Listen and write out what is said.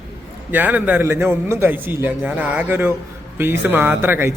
ഞാൻ എന്താ അറിയില്ല, ഞാൻ ഒന്നും കഴിച്ചില്ല. ഞാൻ ആകെ ഒരു പീസ് മാത്രമേ കഴിച്ചു.